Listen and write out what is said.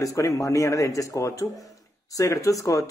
తీసుకొని మనీ అనేది ఎర్న్ చేసుకోవచ్చు. సో ఇక్కడ చూసుకోవచ్చు.